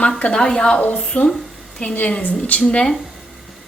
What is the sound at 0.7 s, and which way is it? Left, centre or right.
A woman's voice, left.